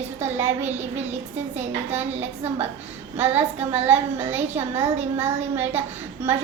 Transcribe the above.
Lesotho, Liberia, Libya, Liechtenstein, Lithuania, Luxembourg, Madagascar, Malawi, Malaysia, Maldives, Mali, Malta.